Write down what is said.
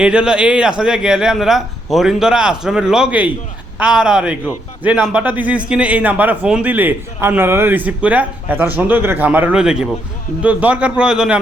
এটা হলো এই রাস্তা দিয়ে গেলে আপনারা হরিন্দরা আশ্রমের লগেই আর আর এগ্রো। যে নাম্বারটা দিয়েছি স্ক্রিনে, এই নাম্বারে ফোন দিলে আপনারা রিসিভ করে তারা সুন্দর করে খামারে লয়ে দেখিব। দরকার প্রয়োজনে।